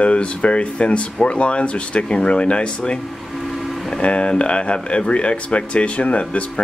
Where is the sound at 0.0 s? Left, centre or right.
Left.